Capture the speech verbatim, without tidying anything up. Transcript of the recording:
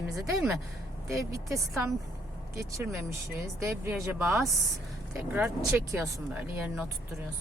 Değil mi? De vitesi tam geçirmemişiz. Debriyaja bas. Tekrar çekiyorsun böyle, yerine oturtturuyorsun.